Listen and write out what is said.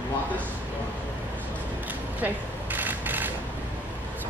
You want this? Okay.